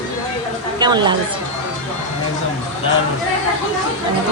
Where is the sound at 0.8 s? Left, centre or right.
Centre.